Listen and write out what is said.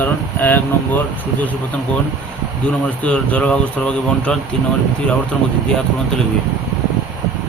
1 নম্বর সূর্যরশ্মি পতন কোণ, 2 নম্বর জলভাগ ও স্থলভাগের বন্টন, 3 নম্বর পৃথিবীর আবর্তন গতি দিয়ে এত পর্যন্ত লিখবে।